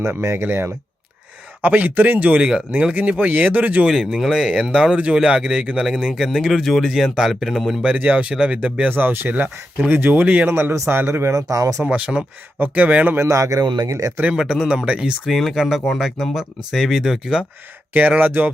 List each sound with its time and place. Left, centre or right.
0.0 s speech: right
1.6 s speech: right
3.8 s speech: centre
7.9 s speech: right
8.9 s speech: right
10.5 s speech: right
11.3 s speech: right
11.9 s speech: centre
12.5 s speech: right
13.2 s a man's voice: right
14.3 s speech: centre
15.3 s speech: centre
18.2 s speech: right